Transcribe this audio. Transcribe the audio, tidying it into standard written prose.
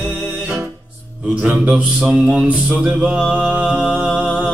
Who dreamt of someone so divine.